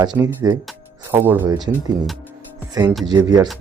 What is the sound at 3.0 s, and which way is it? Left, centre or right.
Speech, centre.